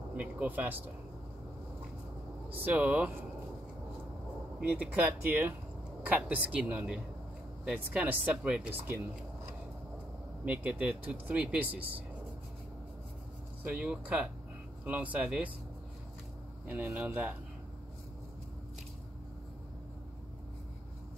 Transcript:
Make it go faster. So you need to cut here, cut the skin on there. That's kind of separate the skin. Make it 2-3 pieces. So you cut alongside this and then on that.